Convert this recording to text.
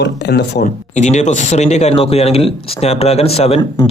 എന്ന ഫോൺ. ഇതിന്റെ പ്രൊസസ്സറിന്റെ കാര്യം നോക്കുകയാണെങ്കിൽ സ്നാപ്ഡ്രാഗൺ 7.